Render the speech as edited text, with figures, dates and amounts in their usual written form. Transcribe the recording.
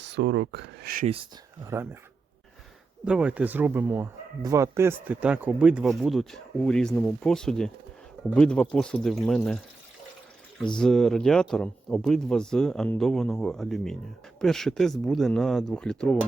46 грамів. Давайте зробимо два тести. Так, обидва будуть у різному посуді. Обидва посуди в мене з радіатором, обидва з анодованого алюмінію. Перший тест буде на 2-літровому.